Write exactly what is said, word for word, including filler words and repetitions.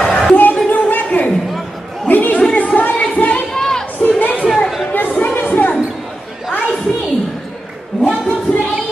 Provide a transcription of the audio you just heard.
You hold the new record. We need you to sign the tape, cement your, your signature. I T. Welcome to the